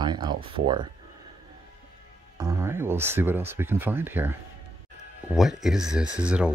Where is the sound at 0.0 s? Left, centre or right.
Centre.